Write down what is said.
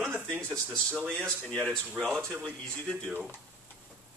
One of the things that's the silliest, and yet it's relatively easy to do,